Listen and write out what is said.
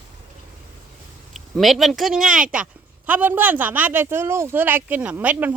เม็ดมันขึ้นง่ายจ้ะถ้าเพื่อนๆสามารถไปซื้อลูกซื้ออะไรกินอ่ะเม็ดมัน